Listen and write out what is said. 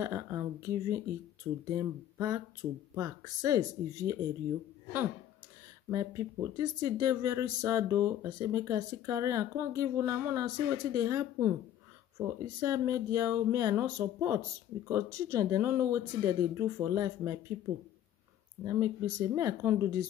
I am giving it to them back to back, says Ivie Eriyo. My people, this thing dey very sad o. I say make I still carry am come give una, make una see wetin dey happen for inside media o. Me, I no support, because children, dem no know wetin dem dey do for life, my people. Na make me say make I come do this.